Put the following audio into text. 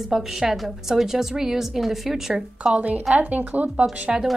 Box shadow. So we just reuse in the future, calling @include box shadow.